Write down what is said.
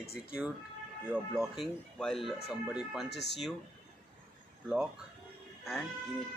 Execute your blocking while somebody punches you, block, and you need.